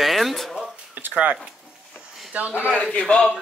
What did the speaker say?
And? It's cracked. Don't do it. I'm not gonna give up.